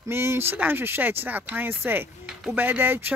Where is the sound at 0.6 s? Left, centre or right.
Right.